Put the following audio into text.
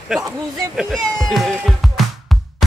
Bagusnya piye?